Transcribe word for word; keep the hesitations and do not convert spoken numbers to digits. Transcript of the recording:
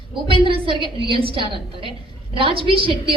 ಉಪೇಂದ್ರ ಸರ್ಗೆ real star ಅಂತಾರೆ, Raj B Shetty.